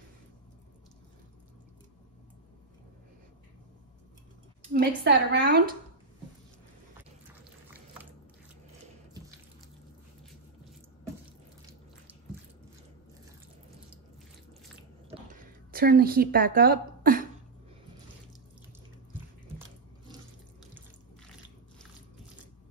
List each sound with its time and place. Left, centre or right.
4.7 s a woman's voice: right
15.7 s a woman's voice: right